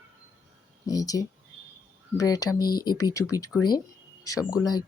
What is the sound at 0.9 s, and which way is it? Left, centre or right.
Speech, centre.